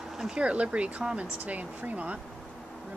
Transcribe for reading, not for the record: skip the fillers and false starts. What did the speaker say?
I'm here at Liberty Commons today in Fremont. We're going